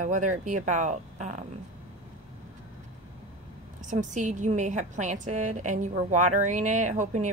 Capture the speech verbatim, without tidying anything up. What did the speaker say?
Whether it be about um, some seed you may have planted and you were watering it, hoping it